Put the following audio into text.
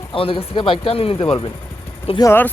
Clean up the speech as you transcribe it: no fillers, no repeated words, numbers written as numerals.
আমাদের কাছ থেকে বাইকটা নিয়ে নিতে পারবেন। তো ভিউয়ার্স।